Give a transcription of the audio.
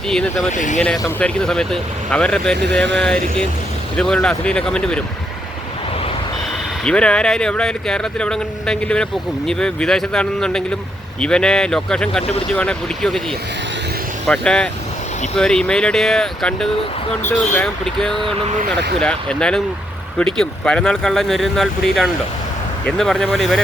ചെയ്യുന്ന സമയത്ത്, ഇങ്ങനെ സംസാരിക്കുന്ന സമയത്ത് അവരുടെ പേരിൽ ഇതേമാതിരിക്ക് ഇതുപോലുള്ള അശ്ലീല കമൻറ്റ് വരും. ഇവനാരായാലും എവിടെയായാലും കേരളത്തിൽ എവിടെ ഉണ്ടെങ്കിലും ഇവനെ പൊക്കും. ഇനിയിപ്പോൾ വിദേശത്താണെന്നുണ്ടെങ്കിലും ഇവനെ ലൊക്കേഷൻ കണ്ടുപിടിച്ച് വേണേൽ പിടിക്കുകയൊക്കെ ചെയ്യാം. പക്ഷേ ഇപ്പോൾ ഒരു ഇമെയിൽ ID കണ്ടുകൊണ്ട് വേഗം പിടിക്കണമെന്ന് നടക്കൂല. എന്നാലും പിടിക്കും. പരനാൾ കള്ളൻ ഒരു നാൾ പിടിയിലാണല്ലോ എന്ന് പറഞ്ഞ പോലെ ഇവനെ.